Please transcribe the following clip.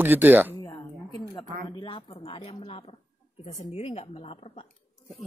Gitu ya? Iya, mungkin nggak pernah dilapor, nggak ada yang melapor. Kita sendiri nggak melapor, Pak.